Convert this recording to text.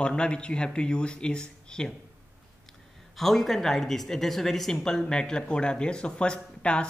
Formula which you have to use is here. How you can write this? There's a very simple MATLAB code are there. So first task